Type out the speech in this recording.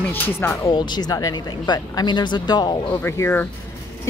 She's not old, she's not anything, but I mean, there's a doll over here.